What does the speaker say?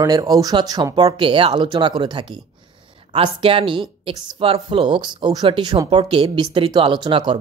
ধরনের ঔষধ সম্পর্কে আলোচনা করে থাকি। আজকে আমি এক্সপারফ্লক্স ঔষধটি সম্পর্কে বিস্তারিত আলোচনা করব।